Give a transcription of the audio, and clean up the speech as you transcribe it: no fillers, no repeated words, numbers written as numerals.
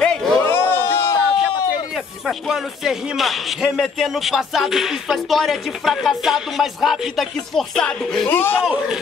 Ei, até a bateria, mas quando cê rima, remetendo o passado, fiz sua história de fracassado mais rápida que esforçado. Então,